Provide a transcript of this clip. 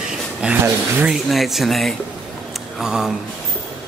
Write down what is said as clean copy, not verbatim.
I had a great night tonight.